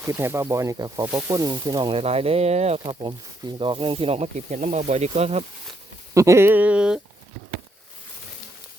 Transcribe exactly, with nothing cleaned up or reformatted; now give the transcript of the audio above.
คลิปให้บ้าบอยนี่ก็ขอบพระคุณพี่น้องหลายๆแล้วครับผมพี่ดอกหนึ่งพี่น้องมาเก็บเห็ดน้ำบ้าบอยดีกว่าครับ